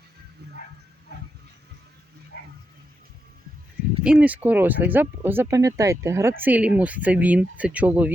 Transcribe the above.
І низькорослий. Запам'ятайте, грацилімус – це він, це чоловік.